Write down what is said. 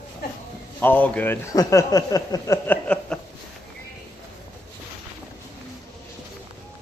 All good.